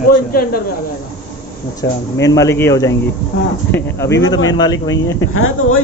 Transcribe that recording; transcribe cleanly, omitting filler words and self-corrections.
वो इनके अंडर में आ जाएगा। अच्छा, मेन मालिक ही हो जाएंगी। हाँ। अभी भी तो मेन मालिक वही है। है तो वही।